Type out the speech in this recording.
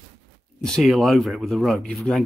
seal over it with a rope, you've then